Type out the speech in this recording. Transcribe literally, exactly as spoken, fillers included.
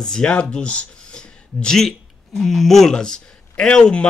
Baseados de mulas. É uma